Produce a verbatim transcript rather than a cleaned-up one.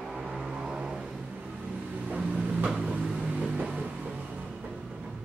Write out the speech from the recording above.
(no speech)